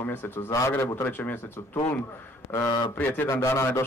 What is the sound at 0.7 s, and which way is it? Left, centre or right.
Speech, left.